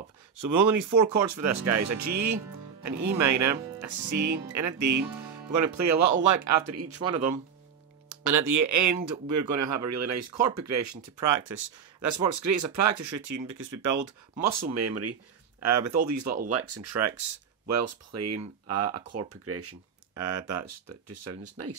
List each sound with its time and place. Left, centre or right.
0.4 s speech: right
8.1 s speech: right
20.2 s speech: right